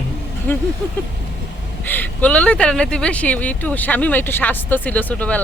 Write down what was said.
কোলে লইতারে না তুই বেশি একটু স্বামী একটু স্বাস্থ্য ছিল ছোটবেলা।